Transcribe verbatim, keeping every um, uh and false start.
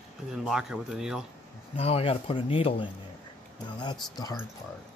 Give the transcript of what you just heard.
And then lock it with a needle. Now I gotta put a needle in there. Now that's the hard part.